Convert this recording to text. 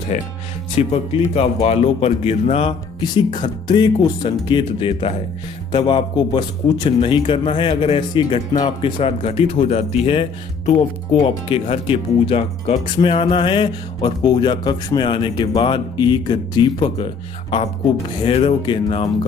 है। छिपकली का बालों पर गिरना किसी खतरे को संकेत देता है। तब आपको बस कुछ नहीं करना है। अगर ऐसी घटना आपके साथ घटित हो जाती है तो आपको आपके घर के पूजा कक्ष में आना है और पूजा कक्ष में आने के बाद एक दीपक आपको भैरव के नाम का।